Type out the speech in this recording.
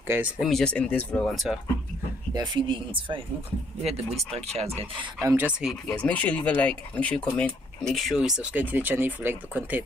Guys, let me just end this vlog on so they are feeding, it's fine. Look at the body structures, guys. I'm just happy, guys. Make sure you leave a like, make sure you comment, make sure you subscribe to the channel if you like the content.